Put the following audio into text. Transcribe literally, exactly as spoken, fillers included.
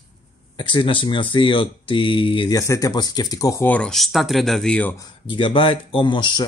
Αξίζει να σημειωθεί ότι διαθέτει αποθηκευτικό χώρο στα τριάντα δύο γιγαμπάιτ, όμως.